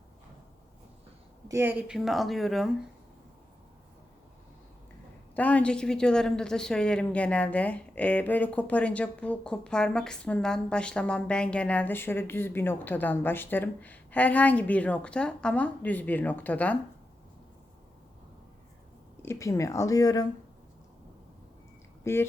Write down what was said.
Diğer ipimi alıyorum. Daha önceki videolarımda da söylerim genelde. Böyle koparınca bu koparma kısmından başlamam. Ben genelde şöyle düz bir noktadan başlarım. Herhangi bir nokta ama düz bir noktadan. İpimi alıyorum. 1.